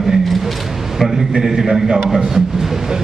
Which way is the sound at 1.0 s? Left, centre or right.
Centre.